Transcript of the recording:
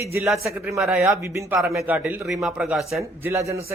ജില്ലാ സെക്രട്ടറിമാരായ വിപിൻ പാറമേക്കാട്ടിൽ, റീമ പ്രകാശൻ, ജില്ലാ ജനറൽ.